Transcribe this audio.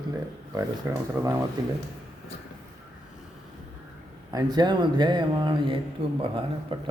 പരശുരാമ സഹസ്രനാമത്തിൽ അഞ്ചാം അധ്യായമാണ് ഏറ്റവും പ്രധാനപ്പെട്ട.